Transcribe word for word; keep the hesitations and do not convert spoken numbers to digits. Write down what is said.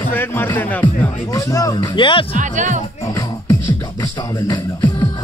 Swag मार लेना अपना। यस।